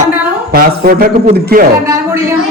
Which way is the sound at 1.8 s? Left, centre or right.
Centre.